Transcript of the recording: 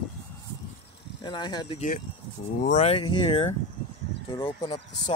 And I had to get right here to open up the